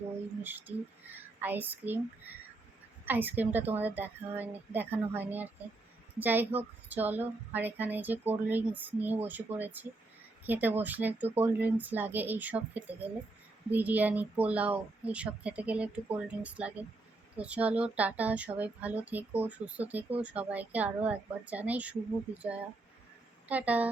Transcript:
দই, মিষ্টি, আইসক্রিম। আইসক্রিমটা তোমাদের দেখানো হয়নি আর কি। যাই হোক চলো। আর এখানে যে কোল্ড ড্রিঙ্কস নিয়ে বসে পড়েছি, খেতে বসলে একটু কোল্ড ড্রিঙ্কস লাগে, এইসব খেতে গেলে, বিরিয়ানি, পোলাও এইসব খেতে গেলে একটু কোল্ড ড্রিঙ্কস লাগে। তো চলো টাটা, সবাই ভালো থেকো, সুস্থ থেকো। সবাইকে আরও একবার জানাই শুভ বিজয়া। টাটা।